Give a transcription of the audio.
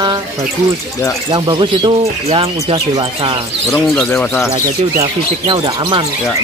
bagus. Ya. Yang bagus itu yang udah dewasa. Burung udah dewasa. Ya, jadi udah fisiknya udah aman. Ya.